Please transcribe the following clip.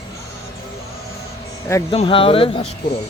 একদম হাওরের বাঁশকুড়ল।